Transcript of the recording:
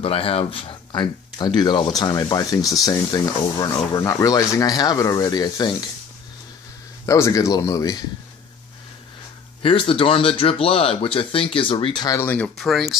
But I do that all the time. I buy things the same thing over and over, not realizing I have it already, I think. That was a good little movie. Here's The Dorm That Dripped Blood, which I think is a retitling of Pranks.